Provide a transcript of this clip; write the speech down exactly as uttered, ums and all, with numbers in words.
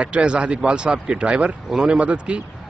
हैं ज़ाहिद इकबाल साहब के ड्राइवर, उन्होंने मदद की।